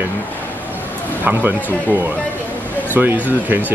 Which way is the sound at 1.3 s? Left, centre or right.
Right.